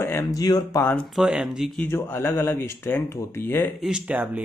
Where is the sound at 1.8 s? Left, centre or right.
Left.